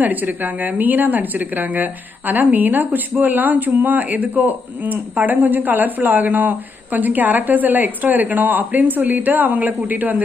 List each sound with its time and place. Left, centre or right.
0.0 s a woman's voice: right